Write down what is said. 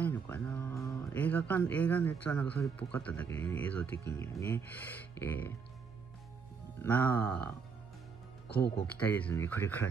いのかな。映画のやつはなんかそれっぽかったんだけどね、映像的にはね。まあ、こうご期待ですね、これから。